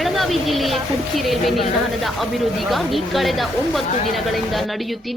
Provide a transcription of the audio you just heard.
ಬೆಳಗಾವಿ ಜಿಲ್ಲೆಯ ಕುಡಚಿ ರೈಲ್ವೆ ನಿಲ್ದಾಣದ ಅಭಿವೃದ್ಧಿಗಾಗಿ ಕಳೆದ 9 ದಿನಗಳಿಂದ ನಡೆಯುತ್ತಿದ್ದ.